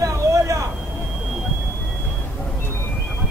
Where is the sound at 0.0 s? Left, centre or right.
Right.